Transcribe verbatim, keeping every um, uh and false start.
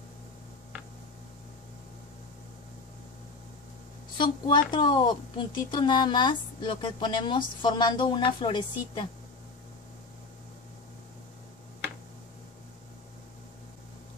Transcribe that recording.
Son cuatro puntitos nada más lo que ponemos formando una florecita.